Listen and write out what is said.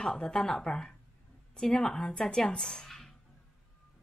好的大脑包，今天晚上蘸酱吃。